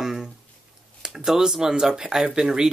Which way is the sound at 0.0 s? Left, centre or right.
Centre.